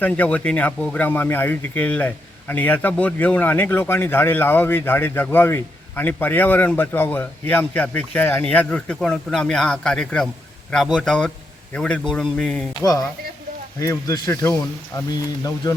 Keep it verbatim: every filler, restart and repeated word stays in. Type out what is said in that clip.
त्यांच्या वतीने हा प्रोग्राम आम्ही आयोजित केलेला आहे आणि याचा बोध घेऊन अनेक लोकांनी झाडे लावावी, झाडे जगवावी आणि पर्यावरण बचवावं ही आमची अपेक्षा आहे आणि या दृष्टिकोनातून आम्ही हा कार्यक्रम राबवत आहोत. एवढेच बोलून मी वा हे उद्देश ठेवून आम्ही नवजन.